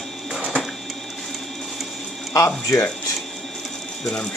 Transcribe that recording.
object that I'm